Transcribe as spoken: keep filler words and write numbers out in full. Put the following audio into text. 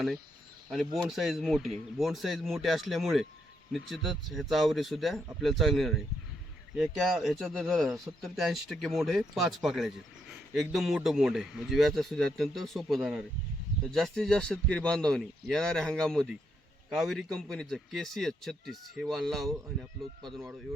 आहे आणि बोंड साईज मोठी, बोंड साईज मोठी असल्यामुळे निश्चितच ह्याचा आवरेजसुद्धा आपल्याला चांगली येणार आहे. एका ह्याच्यात जर झालं सत्तर ते ऐंशी टक्के मोठे आहे, पाच पाकळ्याचे, एकदम मोठं बोंड आहे, म्हणजे व्याचा सुद्धा अत्यंत सोपं जाणार आहे. तर जास्तीत जास्त शेतकरी बांधवांनी येणाऱ्या हंगामामध्ये कावेरी कंपनीचं के सी एच छत्तीस हे वाण लावं आणि आपलं उत्पादन वाढवं.